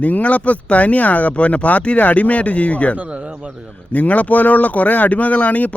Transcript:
നിങ്ങളപ്പോൾ തനി പിന്നെ പാർട്ടിയുടെ അടിമയായിട്ട് ജീവിക്കുകയാണ്. നിങ്ങളെപ്പോലെയുള്ള കുറേ അടിമകളാണ് ഈ.